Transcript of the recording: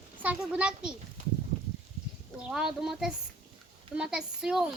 Sanki gunak değil. Oha, domates suyu olmuş.